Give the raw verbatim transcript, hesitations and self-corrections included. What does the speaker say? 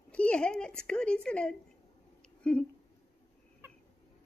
Yeah, that's good, isn't it?